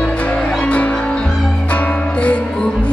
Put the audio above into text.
Tengo.